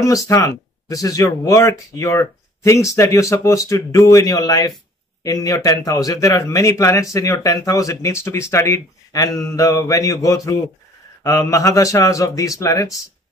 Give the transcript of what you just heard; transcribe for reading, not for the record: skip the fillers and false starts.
Sthan. This is your work, your things that you're supposed to do in your life in your 10th house. If there are many planets in your 10th house, it needs to be studied. And when you go through Mahadashas of these planets.